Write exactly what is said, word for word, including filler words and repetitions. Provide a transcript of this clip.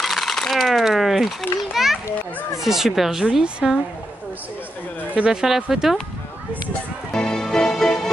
On y va? C'est super joli ça. Tu vas faire la photo?